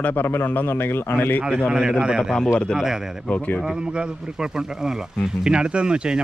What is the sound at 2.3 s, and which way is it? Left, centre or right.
Speech, centre.